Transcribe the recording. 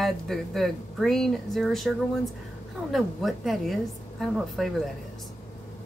The green zero sugar ones. I don't know what that is. I don't know what flavor that is.